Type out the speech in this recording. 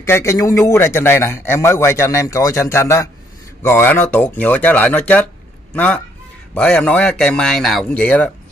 Cái nhú nhú ra trên đây nè, em mới quay cho anh em coi xanh xanh đó. Rồi nó tuột nhựa trở lại nó chết. Nó bởi em nói cây mai nào cũng vậy đó.